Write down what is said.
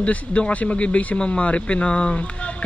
Doon kasi mag-base si Ma'am Maripe ng